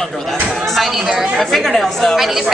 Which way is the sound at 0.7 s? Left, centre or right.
Centre.